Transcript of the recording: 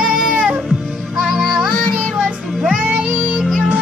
All I wanted was to break your